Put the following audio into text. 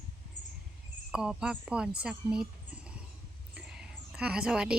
ขอพักผ่อนสักนิด ค่ะสวัสดี